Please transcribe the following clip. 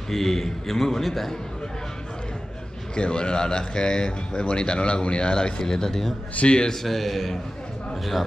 Y es muy bonita, ¿eh? Qué bueno, la verdad es que es bonita, ¿no? La comunidad de la bicicleta, tío. Sí, es una